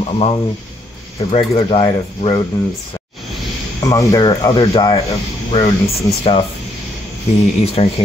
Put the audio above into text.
Among the regular diet of rodents, among their other diet of rodents and stuff, the eastern